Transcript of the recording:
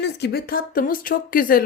Gördüğünüz gibi tatlımız çok güzel.